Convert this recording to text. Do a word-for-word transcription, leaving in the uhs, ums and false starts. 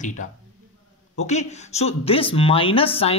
theta. Okay, so this minus sine.